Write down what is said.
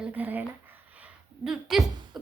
करायला. तीस.